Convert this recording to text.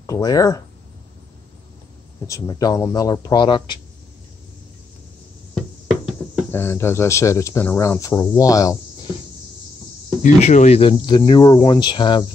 Glaire. It's a McDonnell Miller product. And as I said, it's been around for a while. Usually the newer ones have